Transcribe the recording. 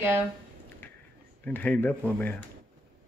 Go. Ik denk geen level meer.